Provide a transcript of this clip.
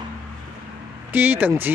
第一等级。